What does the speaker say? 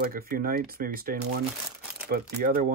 Like a few nights, maybe stay in one, but the other one.